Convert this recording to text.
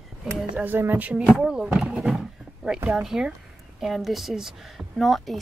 Is, as I mentioned before, located right down here, and this is not a